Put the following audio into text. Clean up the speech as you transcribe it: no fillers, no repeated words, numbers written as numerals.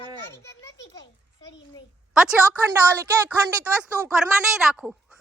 પછી અખંડ ઓલી કે ખંડિત વસ્તુ હું ઘરમાં નહીં રાખું.